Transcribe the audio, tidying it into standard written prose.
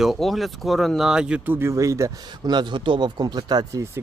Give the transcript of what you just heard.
Огляд скоро на Ютубі вийде. У нас готова в комплектації.